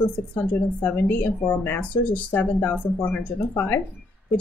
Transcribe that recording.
670, and for a master's is 7,405, which